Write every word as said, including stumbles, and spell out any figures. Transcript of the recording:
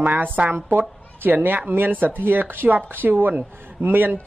មាសម្ពុទ្ធជាអ្នកមានសទ្ធាខ្ជាប់ខ្ជួនមាន។